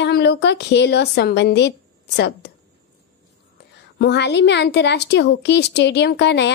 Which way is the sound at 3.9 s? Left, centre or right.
Left.